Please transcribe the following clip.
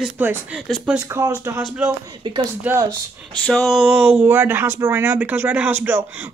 This place calls the hospital because it does. So we're at the hospital right now because we're at the hospital.